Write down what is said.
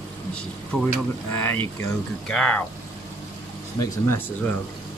And she's probably not gonna. There you go, good girl. She makes a mess as well.